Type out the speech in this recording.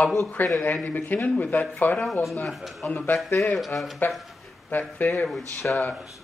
I will credit Andy McKinnon with that photo on the back there, back there, which.